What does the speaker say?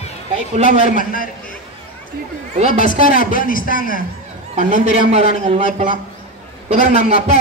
கை ஃபுல்லாக வேறு மண்ணா இருக்கு. ஏதோ பஸ்காரன் அப்படியே வந்து இஷ்டாங்க, கண்ணும் தெரியாம வரானுங்க எல்லாம் இப்பெல்லாம். இப்போ நம்ம அப்பா.